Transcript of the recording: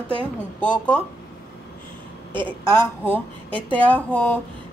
Un poco, ajo. Este ajo.